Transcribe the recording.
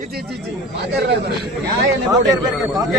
ನ್ಯಾಯ.